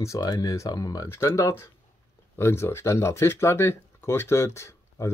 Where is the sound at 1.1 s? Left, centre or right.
Left.